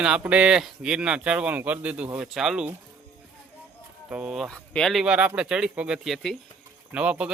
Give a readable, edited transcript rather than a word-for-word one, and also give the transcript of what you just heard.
આપણે ગિરનાર ચડવાનું કરી દીધું હવે ચાલુ. તો પહેલી વાર આપણે ચડી પગથિયેથી, નવા.